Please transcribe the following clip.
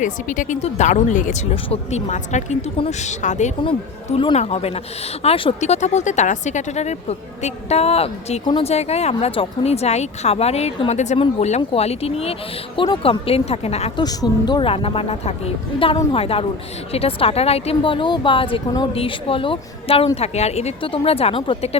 রেসিপিটা কিন্তু দারুণ লেগেছিলো সত্যি। মাছটার কিন্তু কোনো স্বাদের কোনো তুলনা হবে না। আর সত্যি কথা বলতে তারাশ্রী ক্যাটারারের প্রত্যেকটা যে কোনো জায়গায় আমরা যখনই যাই, খাবারের তোমাদের যেমন বললাম কোয়ালিটি নিয়ে কোনো কমপ্লেন থাকে না, এত সুন্দর রান্নাবান্না থাকে, দারুণ হয়, দারুণ। সেটা স্টার্টার আইটেম বলো বা যে কোনো ডিশ বলো, দারুণ থাকে। আর এদের তো তোমরা জানো প্রত্যেকটা।